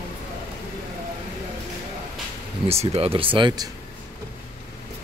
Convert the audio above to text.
Let me see the other side.